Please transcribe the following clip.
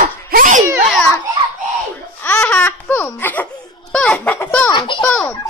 Hei! Aha, boom. Boom, boom, boom.